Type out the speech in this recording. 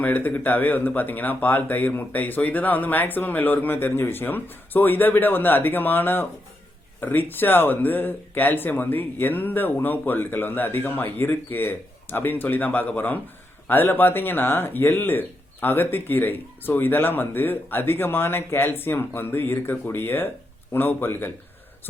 எடுத்துக்கிட்டாவே வந்து பார்த்தீங்கன்னா பால், தயிர், முட்டை. ஸோ இதுதான் வந்து மேக்ஸிமம் எல்லோருக்குமே தெரிஞ்ச விஷயம். ஸோ இதை விட வந்து அதிகமான ரிச்சாக வந்து கால்சியம் வந்து எந்த உணவுப் பொருட்கள் வந்து அதிகமாக இருக்கு அப்படின்னு சொல்லி தான் பார்க்க போகிறோம். அதில் பார்த்தீங்கன்னா எள்ளு, அகத்திக்கீரை, ஸோ இதெல்லாம் வந்து அதிகமான கால்சியம் வந்து இருக்கக்கூடிய உணவுப் பொருட்கள்.